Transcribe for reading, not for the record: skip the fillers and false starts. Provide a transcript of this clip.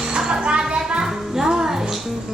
เอาปากกาได้ปะ ได้